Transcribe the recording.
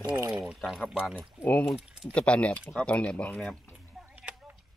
โอ้ จังครับบาดนี่ โอ้ มันจะปลาแหนบ ครับ ตองแหนบบ่ ตองแหนบ